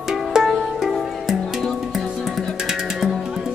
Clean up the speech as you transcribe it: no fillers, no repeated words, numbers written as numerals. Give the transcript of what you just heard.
(no speech)